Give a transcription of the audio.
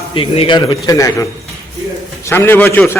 Picnic আর হচ্ছে না এখন, সামনে বছর।